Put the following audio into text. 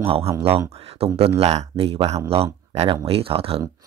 Hộ Hồng Loan tung tin là Ni và Hồng Loan đã đồng ý thỏa thuận.